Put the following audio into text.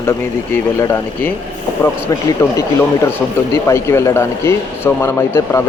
మీదికి వెళ్ళడానికి approximately 20 kilometres ఉంటుంది పైకి వెళ్ళడానికి. సో మనమైతే